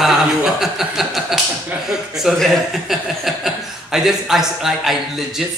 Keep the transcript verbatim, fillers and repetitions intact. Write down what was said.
You up. So then I just, I, I, I legit.